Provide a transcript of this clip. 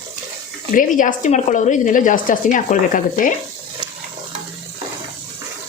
Gravy ಜಾಸ್ತಿ ಮಾಡ್ಕೊಳ್ಳೋರು ಇದನ್ನೆಲ್ಲ ಜಾಸ್ತಿ ಜಾಸ್ತಿನೇ ಹಾಕ್ಕೊಳ್ಬೇಕಾಗುತ್ತೆ.